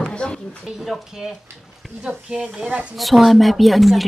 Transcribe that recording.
이렇게 내일 아침에 소아마비 언니를.